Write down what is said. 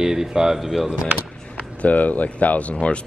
85 to be able to make the 1,000 horsepower.